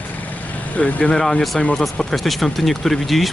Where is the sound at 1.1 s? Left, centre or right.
Left.